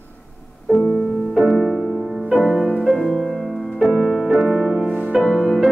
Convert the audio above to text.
(no speech)